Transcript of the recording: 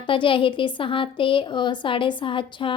आता जे आहे ते 6 ते 6:30च्या.